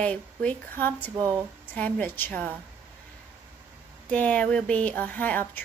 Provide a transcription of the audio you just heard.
With comfortable temperature. There will be a high of